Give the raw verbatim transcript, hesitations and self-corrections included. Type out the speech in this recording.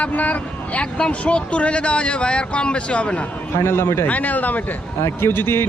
আপনার একদম সত্তর হলে দেওয়া যাবে ভাই, আর কম বেশি হবে না। ফাইনাল দাম এটাই? ফাইনাল দাম এটা। আহ, কেউ যদি।